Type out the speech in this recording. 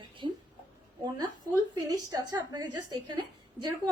দেখেন, ওড়না ফুল ফিনিশড আছে। আপনাকে জাস্ট এখানে যেরকম।